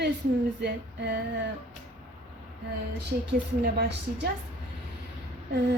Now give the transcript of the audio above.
Resmimizin kesimine başlayacağız.